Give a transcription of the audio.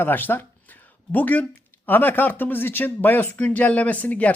Arkadaşlar, bugün anakartımız için BIOS güncellemesini